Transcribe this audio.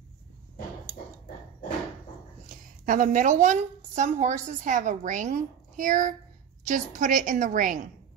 Now the middle one, some horses have a ring here. Just put it in the ring.